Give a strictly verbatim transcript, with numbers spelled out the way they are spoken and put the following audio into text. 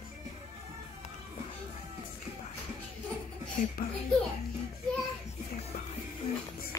Say bye, friends. Say bye, friends.